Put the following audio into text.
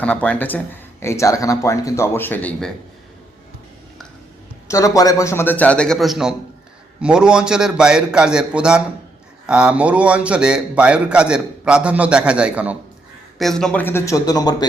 Point আছে, এই চারখানা পয়েন্ট কিন্তু অবশ্যই লিখবে। চলো পরের প্রশ্ন, আমাদের চার দিকে প্রশ্ন, মরু অঞ্চলের বায়ুর কাজের প্রধান, মরু অঞ্চলে বায়ুর কাজের প্রাধান্য দেখা যায় কেন? পেজ নম্বর কিন্তু 14 নম্বর পেজ।